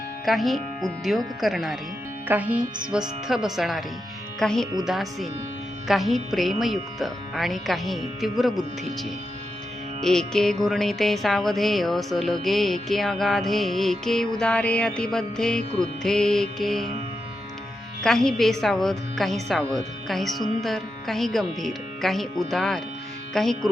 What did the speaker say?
काही उद्योग करणारे, काही स्वस्थ बसणारे, काही उदासीन, काही प्रेमयुक्त आणि काही तीव्र बुद्धीचे. एके घूर्णिते सावधे असलगे, एके अगाधे, एके उदारे अतिबद्धे क्रुद्धे एके. काही बेसावध, काही सावध, काही सुंदर, काही गंभीर, काही उदार, काही.